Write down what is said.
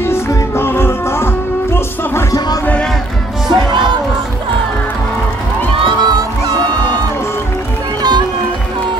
İzmir'in dağlarında Mustafa Kemal'lere selam olsun. Selam olsun.